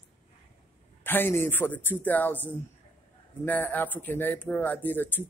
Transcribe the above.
Painting for the 2009 African April. I did a